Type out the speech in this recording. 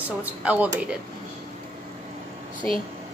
So it's elevated. See?